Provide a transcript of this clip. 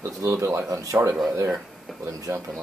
Looks a little bit like Uncharted right there, with him jumping.